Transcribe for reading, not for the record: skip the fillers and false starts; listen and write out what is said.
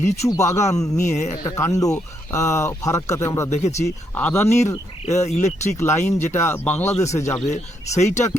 লিচু বাগান নিয়ে একটা কাণ্ড ফারাক্কাতে আমরা দেখেছি। আদানির ইলেকট্রিক লাইন যেটা বাংলাদেশে যাবে সেইটাকে।